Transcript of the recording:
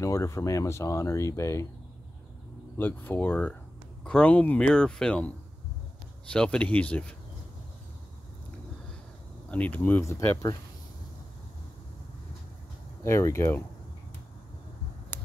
Order from Amazon or eBay. Look for chrome mirror film, self-adhesive. I need to move the pepper. There we go.